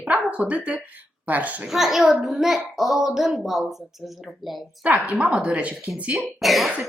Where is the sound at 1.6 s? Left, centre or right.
Centre.